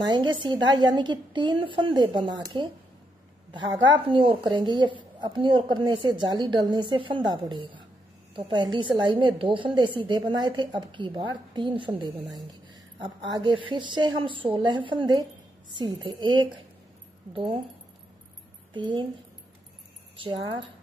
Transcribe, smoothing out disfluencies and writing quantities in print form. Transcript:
बनाएंगे सीधा, यानी कि 3 फंदे बना के धागा अपनी ओर करेंगे। ये अपनी ओर करने से जाली डलने से फंदा बढ़ेगा। तो पहली सिलाई में 2 फंदे सीधे बनाए थे, अब की बार 3 फंदे बनाएंगे। अब आगे फिर से हम 16 फंदे सीधे, 1 2 3 4।